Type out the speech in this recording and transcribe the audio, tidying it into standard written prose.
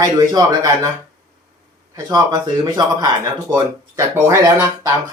ให้ดูให้ชอบแล้วกันนะ ถ้าชอบก็ซื้อไม่ชอบก็ผ่านนะทุกคนจัดโปรให้แล้วนะตาม